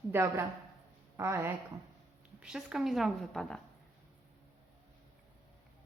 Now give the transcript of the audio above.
Dobra. Ojejku. Wszystko mi z rąk wypada.